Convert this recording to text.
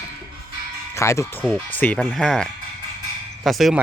ขายถูกๆ4,500ถ้าซื้อใหม่